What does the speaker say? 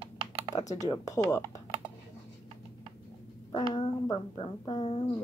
About to do a pull-up.